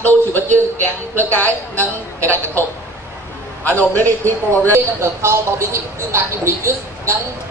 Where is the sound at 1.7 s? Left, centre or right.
Right.